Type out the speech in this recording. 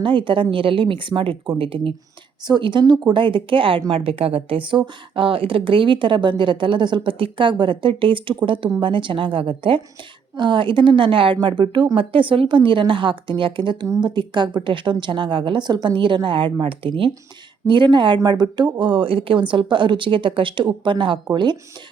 ಈ ಥರ ನೀರಲ್ಲಿ ಮಿಕ್ಸ್ ಮಾಡಿ ಇಟ್ಕೊಂಡಿದ್ದೀನಿ. ಸೊ ಇದನ್ನು ಕೂಡ ಇದಕ್ಕೆ ಆ್ಯಡ್ ಮಾಡಬೇಕಾಗತ್ತೆ. ಸೊ ಇದರ ಗ್ರೇವಿ ಥರ ಬಂದಿರುತ್ತಲ್ಲ, ಅದು ಸ್ವಲ್ಪ ತಿಕ್ಕಾಗಿ ಬರುತ್ತೆ, ಟೇಸ್ಟು ಕೂಡ ತುಂಬಾ ಚೆನ್ನಾಗಾಗತ್ತೆ. ಇದನ್ನು ನಾನು ಆ್ಯಡ್ ಮಾಡಿಬಿಟ್ಟು ಮತ್ತೆ ಸ್ವಲ್ಪ ನೀರನ್ನು ಹಾಕ್ತೀನಿ. ಯಾಕೆಂದರೆ ತುಂಬ ತಿಕ್ಕಾಗಿಬಿಟ್ರೆ ಅಷ್ಟೊಂದು ಚೆನ್ನಾಗಾಗಲ್ಲ. ಸ್ವಲ್ಪ ನೀರನ್ನು ಆ್ಯಡ್ ಮಾಡ್ತೀನಿ. ನೀರನ್ನು ಆ್ಯಡ್ ಮಾಡಿಬಿಟ್ಟು ಇದಕ್ಕೆ ಒಂದು ಸ್ವಲ್ಪ ರುಚಿಗೆ ತಕ್ಕಷ್ಟು ಉಪ್ಪನ್ನು ಹಾಕ್ಕೊಳ್ಳಿ.